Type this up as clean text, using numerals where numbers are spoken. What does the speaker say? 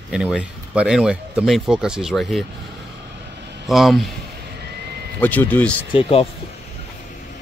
Anyway, but anyway, the main focus is right here. What you do is take off.